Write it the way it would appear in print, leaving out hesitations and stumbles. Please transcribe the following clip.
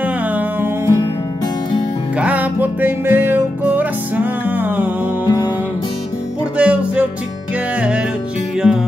Capotei meu coração. Por Deus eu te quero, eu te amo.